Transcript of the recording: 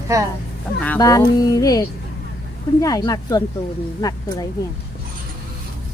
ค่ะ กับ56 บ้านนี้เลขคุณยายมักส่วนตัวนี่มักตัวไหนแฮง